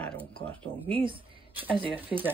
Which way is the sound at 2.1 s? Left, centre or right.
Centre.